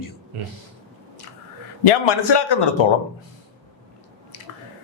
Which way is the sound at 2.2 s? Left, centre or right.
Left.